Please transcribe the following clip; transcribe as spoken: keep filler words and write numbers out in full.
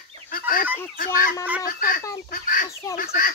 Oi, Patia, mamãe foi para paciente.